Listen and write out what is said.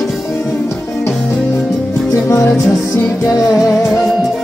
Te marchas sin querer.